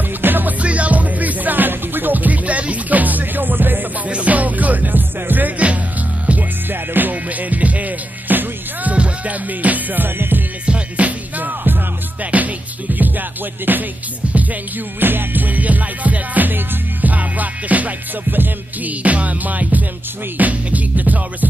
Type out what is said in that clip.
And I'ma see y'all on the B side. We gon' keep that East Coast shit going, baby. It's all good. Dig it? What's that aroma in the air? Trees. So what that means, son? Son, that mean it's hunting season. Time to stack cakes. Do you got what it takes? Can you react when your life's at stake? I rock the stripes of an MP, find my Tim tree, and keep the Taurus.